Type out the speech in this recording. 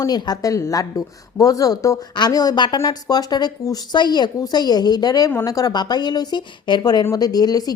হাতের লাড্ডু, বোঝো তো। আমি ওই বাটারনাট স্কোয়াশটারে কুচাইয়ে কুচাইয়ে হেইডারে মনে করো বাপাইয়ে লইছি। এরপর এর মধ্যে দিয়ে লইছি।